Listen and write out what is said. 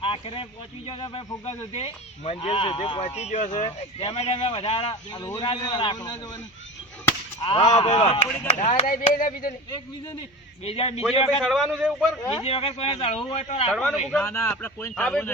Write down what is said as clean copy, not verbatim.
આખરે પહોંચી ગયો છે ભાઈ ફુગ્ગા સુધી. મંજિલ સુધી પહોંચી ગયો છે. ધીમે ધીમે વધારે હલવું ના જોઈએ, રાખો. વાહ ભાઈ વાહ. બીજી કોઈને ભાઈ વખત ચડવાનું છે ઉપર? બીજી વખત કોઈને ચડવું હોય તો રાખો ભાઈ. ચડવાનું ફુગ્ગા? ના ના, આપણે કોઈ હા ભાઈ.